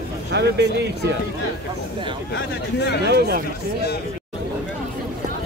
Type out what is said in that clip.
Have a belief here. No one.